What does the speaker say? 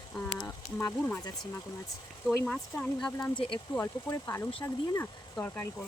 মাগুর মাছ আছে, মাগুর মাছ। তো ওই মাছটা আমি ভাবলাম যে একটু অল্প করে পালং শাক দিয়ে না তরকারি করব।